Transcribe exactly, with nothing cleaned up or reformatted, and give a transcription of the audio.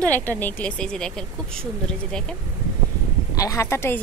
একটা নেকলেস, এই যে দেখেন খুব সুন্দর, এই যে দেখেন। আর হাতাটা এই।